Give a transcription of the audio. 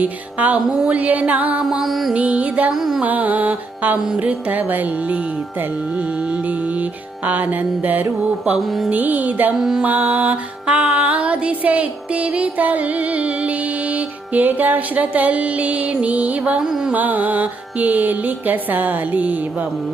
అమూల్యనామం నీదమ్మా అమృతవల్లి తల్లి, ఆనందరూపం నీదమ్మా ఆదిశక్తివి తల్లి, ఏకాశ్ర తల్లి నీవమ్మా ఏలికసాలివమ్మ.